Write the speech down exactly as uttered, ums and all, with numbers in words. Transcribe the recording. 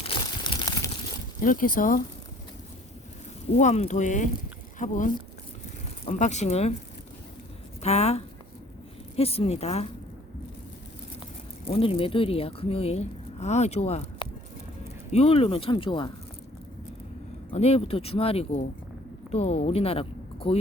이렇게 해서 우암도예 화분 언박싱을 다 했습니다. 오늘이 몇 요일이야? 금요일. 아, 좋아. 요일로는 참 좋아. 어, 내일부터 주말이고 또 우리나라 고유.